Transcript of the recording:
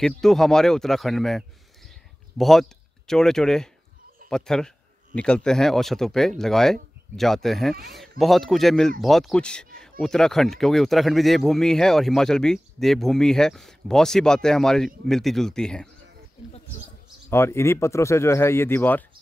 किंतु हमारे उत्तराखंड में बहुत चौड़े चौड़े पत्थर निकलते हैं और छतों पे लगाए जाते हैं। बहुत कुछ है, बहुत कुछ उत्तराखंड, क्योंकि उत्तराखंड भी देवभूमि है और हिमाचल भी देवभूमि है, बहुत सी बातें हमारी मिलती जुलती हैं। और इन्हीं पत्थरों से जो है ये दीवार।